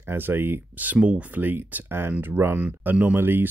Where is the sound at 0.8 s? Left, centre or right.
Right.